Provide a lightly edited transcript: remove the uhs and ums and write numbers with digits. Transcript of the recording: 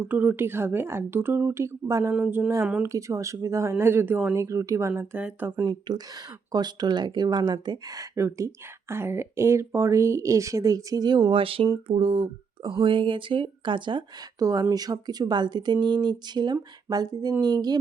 দুটো রুটি খাবে, আর দুটো রুটি বানানোর জন্য এমন কিছু অসুবিধা হয় না, যদি অনেক রুটি বানাতে হয় তখন একটু কষ্ট লাগে বানাতে রুটি। আর এরপরেই এসে দেখছি যে ওয়াশিং পুরো হয়ে গেছে কাঁচা, তো আমি সব কিছু বালতিতে নিয়ে নিচ্ছিলাম। বালতিতে নিয়ে গিয়ে।